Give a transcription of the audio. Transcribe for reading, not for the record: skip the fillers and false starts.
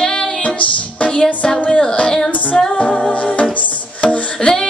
Change, yes I will. Answers. They